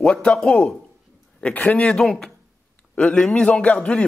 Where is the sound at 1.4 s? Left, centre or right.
Left.